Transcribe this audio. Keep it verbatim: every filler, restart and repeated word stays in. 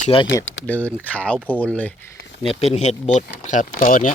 เชื้อเห็ดเดินขาวโพลนเลย เนี่ยเป็นเห็ดบดครับตอนเนี้ย